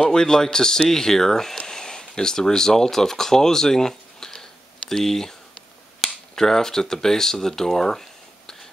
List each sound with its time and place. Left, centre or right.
0.1 s speech: left
6.3 s speech: centre